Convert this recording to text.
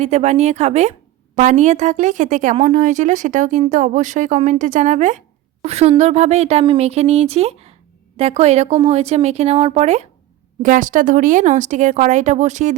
বাড়িতে বানিয়ে খাবে। বানিয়ে থাকলে খেতে কেমন হয়েছিল সেটাও কিন্তু অবশ্যই কমেন্টে জানাবে। খুব সুন্দরভাবে এটা আমি মেখে নিয়েছি। দেখো এরকম হয়েছে মেখে নেওয়ার পরে। গ্যাসটা ধরিয়ে ননস্টিকের কড়াইটা বসিয়ে।